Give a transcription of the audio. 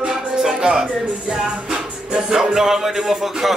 It's on God. Don't know how much that motherfucker cost.